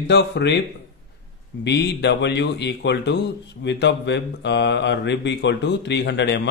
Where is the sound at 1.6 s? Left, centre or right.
Left.